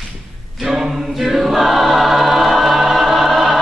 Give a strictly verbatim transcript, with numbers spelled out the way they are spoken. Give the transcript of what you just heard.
Dum do.